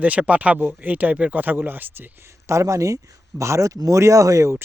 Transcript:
দেশে পাঠাবো, এই টাইপের কথাগুলো আসছে। তার মানে ভারত মরিয়া হয়ে উঠছে।